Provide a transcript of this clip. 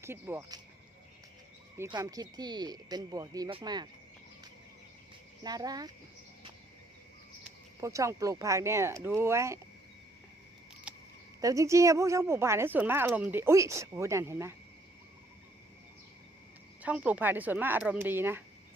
คิดบวก มีความคิดที่เป็นบวกดีมากๆ น่ารัก พวกช่องปลูกผักเนี่ยดูไว้ แต่จริงๆอะพวกช่องปลูกผักเนี่ยส่วนมากอารมณ์ดี อุ้ยโอ้โหนั่นเห็นไหมช่องปลูกผักในส่วนมากอารมณ์ดีนะ